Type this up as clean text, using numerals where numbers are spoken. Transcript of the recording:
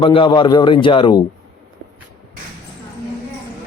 వారు వివరించారు.